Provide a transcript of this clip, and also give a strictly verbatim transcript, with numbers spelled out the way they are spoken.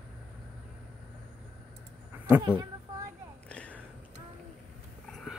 Okay, and before this, um.